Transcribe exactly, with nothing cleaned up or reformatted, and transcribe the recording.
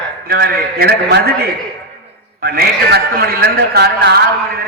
இங்க பாரு. எனக்கு மதுடி. நைட்டு பத்து மணில இருந்து காலையில ஆறு மணி.